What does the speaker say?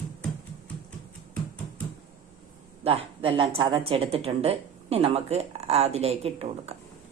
ഇതെല്ലാം ചതച്ചെടുത്തിട്ടുണ്ട്. ഇനി നമുക്ക് അതിലേക്ക് ഇട്ട് കൊടുക്കാം.